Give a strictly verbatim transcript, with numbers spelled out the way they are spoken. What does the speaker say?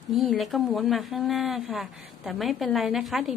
นี่แล้วก็ม้วนมาข้างหน้าค่ะ แต่ไม่เป็นไรนะคะ